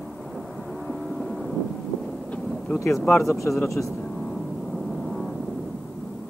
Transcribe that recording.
Lód jest bardzo przezroczysty.